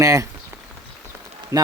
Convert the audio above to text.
แน่